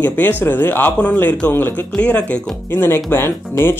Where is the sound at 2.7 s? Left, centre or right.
Left.